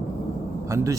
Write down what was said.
반드시.